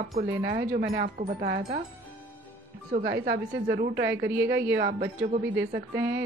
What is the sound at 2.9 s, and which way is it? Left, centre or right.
A woman's voice, right.